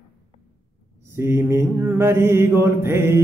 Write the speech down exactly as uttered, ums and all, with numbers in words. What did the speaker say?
سیمین بری گل.